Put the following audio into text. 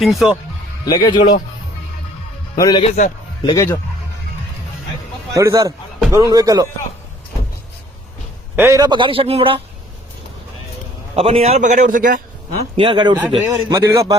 Things, ಲಗೇಜ್ಗಳು ನೋಡಿ. Luggage sir, luggage ನೋಡಿ sir, government vehicle. ಏ ಇರಪ್ಪ, ಗಾಡಿ ಸ್ಟಾರ್ಟ್ ಮಾಡ್ಬೇಡ. ಅಪ್ಪ, ನೀ ಯಾರಪ್ಪ ಗಾಡಿ ಓಡ್ಸಕ್ಕೆ? ನೀ ಯಾರು ಗಾಡಿ ಓಡಿಸಕ್ಕೆ? ಮತ್ತೆ ಇಳ್ಗಪ್ಪ.